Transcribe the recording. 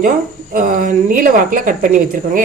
கொஞ்சம் நீல வாக்கில் கட் பண்ணி வச்சுருக்கோங்க.